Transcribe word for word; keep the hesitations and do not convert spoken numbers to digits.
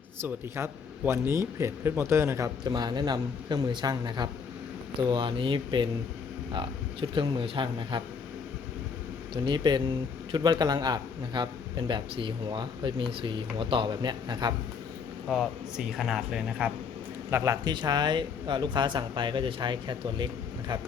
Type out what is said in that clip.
สวัสดีครับ วันนี้เพจเพชรมอเตอร์นะครับจะมาแนะนำเครื่องมือช่างนะครับ ตัวนี้เป็น ชุดเครื่องมือช่างนะครับ ตัวนี้เป็นชุดวัดกำลังอัดนะครับ เป็นแบบสี่หัวก็มีสี่หัวต่อแบบเนี้ยนะครับ ก็สี่ขนาดเลยนะครับ หลักๆที่ใช้ลูกค้าสั่งไปก็จะใช้แค่ตัวเล็กนะครับ